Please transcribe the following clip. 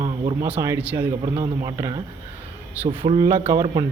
ஒரு மாதம் ஆகிடுச்சு. அதுக்கப்புறம் தான் வந்து மாட்டுறேன். ஸோ ஃபுல்லாக கவர் பண்ணிட்டேன்.